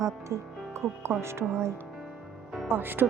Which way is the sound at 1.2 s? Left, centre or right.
Right.